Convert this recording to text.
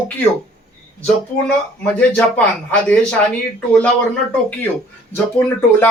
Tokyo, जपून म्हणजे Japan हा देश आणि टोलावरनं टोकियो, जपून टोला.